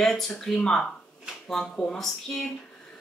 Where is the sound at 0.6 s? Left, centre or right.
Centre.